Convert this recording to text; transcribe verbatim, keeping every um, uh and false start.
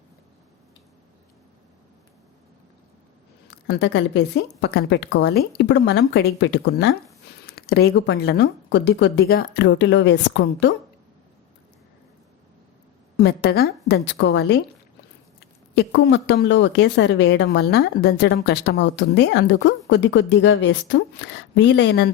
అంతా కలిపేసి పక్కన పెట్టుకోవాలి. ఇప్పుడు మనం కడిగి పెట్టుకున్న రేగు పండ్లను కొద్ది కొద్దిగా రోటిలో వేసుకుంటూ మెత్తగా దంచుకోవాలి. ఎక్కువ మొత్తంలో ఒకేసారి వేయడం వలన దంచడం కష్టమవుతుంది. అందుకు కొద్ది కొద్దిగా వేస్తూ వీలైనంత.